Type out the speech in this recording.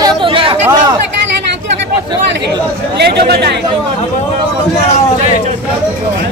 લેજો બધાય.